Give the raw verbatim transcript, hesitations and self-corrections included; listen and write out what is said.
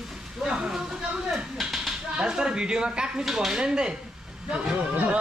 दाजु, तर भिडियोमा काट्नु चाहिँ भएन नि त।